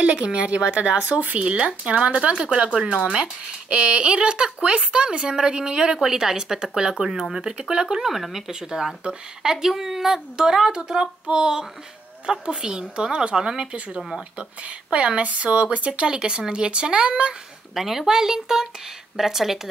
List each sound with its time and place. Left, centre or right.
0.0 s speech: right
1.4 s speech: right
17.7 s speech: centre